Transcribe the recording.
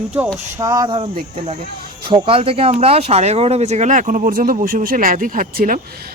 ভিউটা অসাধারণ দেখতে লাগে। সকাল থেকে আমরা 11:30 বেজে গেল, এখনো পর্যন্ত বসে বসে ল্যাদি খাচ্ছিলাম।